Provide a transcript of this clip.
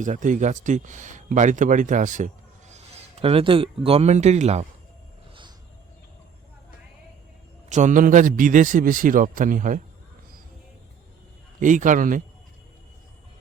যাতে এই গাছটি বাড়িতে বাড়িতে আসে, কারণ এতে গভর্নমেন্টেরই লাভ। চন্দন গাছ বিদেশে বেশি রপ্তানি হয় এই কারণে।